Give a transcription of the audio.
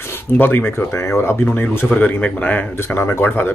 बहुत रीमेक होते हैं। और अब इन्होंने लूसीफर का रीमेक बनाया है जिसका नाम है गॉडफादर।